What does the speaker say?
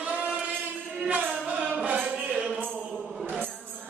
गोविन्दं भज।